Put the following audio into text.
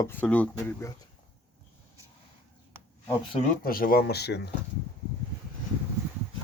Абсолютно, ребят. Абсолютно жива машина.